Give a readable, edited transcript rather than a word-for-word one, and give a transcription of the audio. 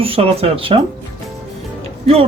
Salata yapacağım. Yoğurt.